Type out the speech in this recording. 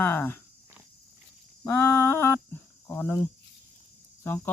บาด กอหนึ่ง สองกอ